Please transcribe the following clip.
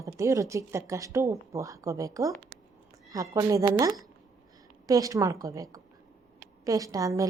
ಹಾಕ್ತೀವಿ. ರುಚಿಗೆ ತಕ್ಕಷ್ಟು ಉಪ್ಪು ಹಾಕ್ಕೋಬೇಕು. ಹಾಕ್ಕೊಂಡು ಇದನ್ನು ಪೇಸ್ಟ್ ಮಾಡ್ಕೋಬೇಕು. ಪೇಸ್ಟ್ ಆದಮೇಲೆ.